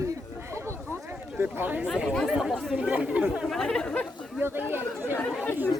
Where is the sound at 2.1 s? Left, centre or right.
Centre.